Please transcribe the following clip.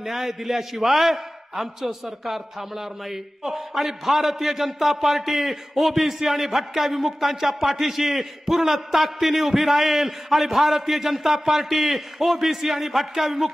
न्याय दिल्याशिवाय आमचं सरकार थांबणार नाही. आणि भारतीय जनता पार्टी ओबीसी आणि भटक्या विमुक्तांच्या पाठीशी पूर्ण ताकदीने उभी राहील आणि भारतीय जनता पार्टी ओबीसी आणि भटक्या विमुक्त.